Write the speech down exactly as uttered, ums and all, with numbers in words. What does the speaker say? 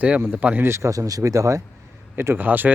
আমাদের পানি নিষ্কাশনের সুবিধা হয়। একটু ঘাস হয়ে।